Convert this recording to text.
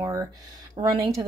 Or running to